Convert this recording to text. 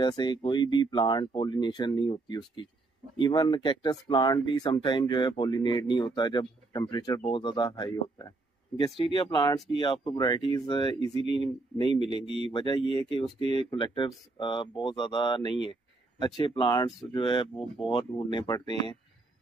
से कोई भी प्लांट पोलिनेशन नहीं होती उसकी। Even cactus plant भी समटाइम जो है पोलिनेट नहीं होता जब टेम्परेचर बहुत ज़्यादा हाई होता है। गैस्टीरिया प्लांट्स की आपको वैरायटीज़ इजीली नहीं मिलेंगी। वजह ये है कि उसके कलेक्टर्स बहुत ज़्यादा नहीं है। अच्छे प्लांट्स जो है वो बहुत ढूंढने पड़ते हैं।